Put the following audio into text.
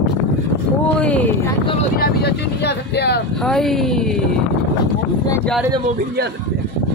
ओए। कैंसिल हो रही है अभी चाचू, नहीं जा सकते आप। हाय। वो भी जा रहे थे, वो भी नहीं जा सकते।